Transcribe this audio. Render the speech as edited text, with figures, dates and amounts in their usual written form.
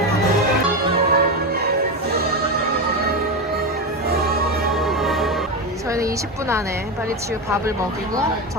저희는 20분 안에 빨리 지우 밥을 먹이고.